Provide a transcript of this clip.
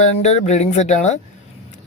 ഒരു ബ്രീഡിംഗ് സെറ്റാണ്.